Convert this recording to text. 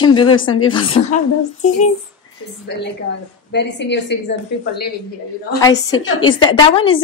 Can't believe some people still have those TVs. It's like a very senior citizen people living here. I see. Is that one is